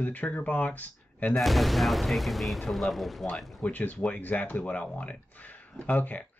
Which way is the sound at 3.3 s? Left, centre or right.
Left.